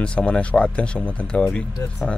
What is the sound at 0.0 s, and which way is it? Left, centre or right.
Speech, centre.